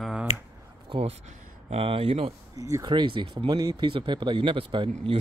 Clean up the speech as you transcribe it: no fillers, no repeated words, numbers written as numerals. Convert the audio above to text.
Of course, you know, you're crazy. For money, piece of paper that you never spent, you